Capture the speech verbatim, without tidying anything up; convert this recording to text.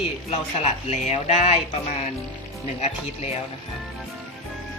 เราสลัดแล้วได้ประมาณหนึ่งอาทิตย์แล้วนะคะ